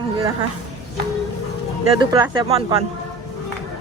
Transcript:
อยู่นะคะ เดี๋ยวดูปลาแซลมอนก่อน